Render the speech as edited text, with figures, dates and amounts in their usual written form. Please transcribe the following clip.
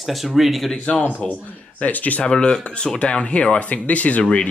That's a really good example. Let's just have a look sort of down here. I think this is a really